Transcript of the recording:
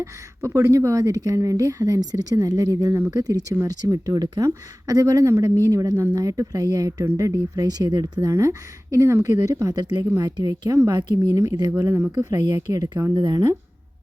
അപ്പോൾ പൊടിഞ്ഞു പോകാതിരിക്കാൻ വേണ്ടി അതനുസരിച്ച് നല്ല രീതിയിൽ നമുക്ക് തിരിച്ചു മറിച്ചും ഇട്ട് കൊടുക്കാം. അതേപോലെ നമ്മുടെ മീൻ ഇവിടെ നന്നായിട്ട് ഫ്രൈ ആയിട്ടുണ്ട്. ഡീപ് ഫ്രൈ ചെയ്തെടുത്തതാണ്. ഇനി നമുക്കിതൊരു പാത്രത്തിലേക്ക് മാറ്റി വയ്ക്കാം. ബാക്കി മീനും ഇതേപോലെ നമുക്ക് ഫ്രൈ ആക്കി എടുക്കാവുന്നതാണ്.